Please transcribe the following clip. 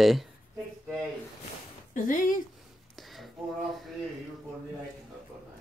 6 days. Is he? I was born after you. You were born the 8th of.